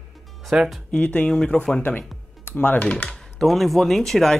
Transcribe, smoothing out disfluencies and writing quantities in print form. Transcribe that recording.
Certo? E tem um microfone também. Maravilha. Então eu não vou nem tirar.